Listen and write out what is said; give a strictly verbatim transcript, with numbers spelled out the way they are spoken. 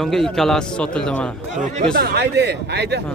Ikkalasi sotildi mana. Ho'kiz. Haydi, haydi.